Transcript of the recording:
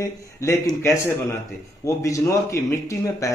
लेकिन कैसे बनाते? वो बिजनौर की मिट्टी में।